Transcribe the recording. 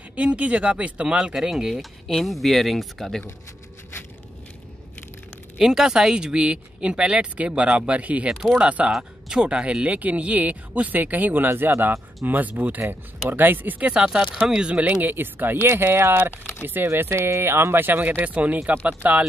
इनकी जगह पे इस्तेमाल करेंगे इन बियरिंग्स का। देखो इनका साइज भी इन पैलेट्स के बराबर ही है, थोड़ा सा छोटा है, लेकिन ये उससे कहीं गुना ज़्यादा मजबूत है। और गाइस इसके साथ साथ हम यूज़ में लेंगे इसका, ये है यार, इसे वैसे आम भाषा में कहते हैं सोनी का पत्ता।